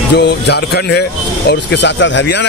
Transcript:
जो झारखंड है और उसके साथ साथ हरियाणा।